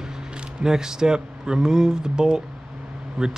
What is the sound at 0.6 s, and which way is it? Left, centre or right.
Speech, centre.